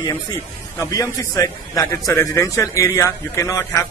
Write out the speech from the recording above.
BMC. Now BMC said that it's a residential area, you cannot have